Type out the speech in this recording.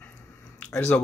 I just